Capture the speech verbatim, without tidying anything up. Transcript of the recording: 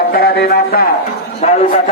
Inamdar Balu.